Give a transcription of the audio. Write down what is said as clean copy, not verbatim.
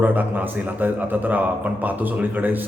टाकणं असेल, आता आता तर आपण पाहतो सगळीकडे.